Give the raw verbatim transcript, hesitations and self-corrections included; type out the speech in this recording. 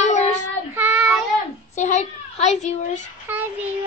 Viewers. Hi. Say hi, hi viewers. Hi, viewers.